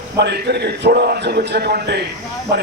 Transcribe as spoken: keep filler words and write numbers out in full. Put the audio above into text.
మరి ఇక్కడికి చూడాలని వచ్చినటువంటి మరి.